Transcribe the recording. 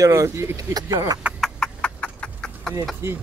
Jolof.